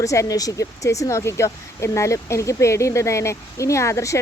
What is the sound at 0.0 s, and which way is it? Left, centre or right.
Speech, left.